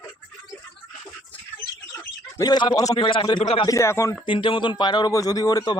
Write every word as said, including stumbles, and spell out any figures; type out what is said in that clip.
এখন তিনটে মতন পায়রা ওড়বো, যদি ওড়ে তো।